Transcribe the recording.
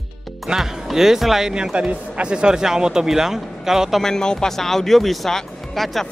Nah, jadi selain yang tadi aksesoris yang Om Oto bilang, kalau temen mau pasang audio bisa, kaca.